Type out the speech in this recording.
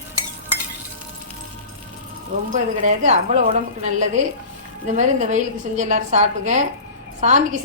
ரொம்ப இது கிடையாது, அவ்வளோ உடம்புக்கு நல்லது. இந்த மாதிரி இந்த வெயிலுக்கு செஞ்சு எல்லோரும் சாப்பிடுங்க. சாமிக்கு.